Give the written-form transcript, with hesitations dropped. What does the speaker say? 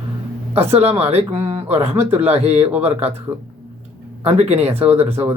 அஸ்ஸலாமு அலைக்கும் வரஹ்மத்துல்லாஹி வபரகாத்துஹு. அன்பிக்கினிய சகோதர.